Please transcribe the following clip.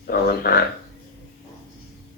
ต่อวันพระ